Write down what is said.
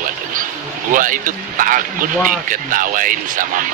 Gua itu takut diketawain sama.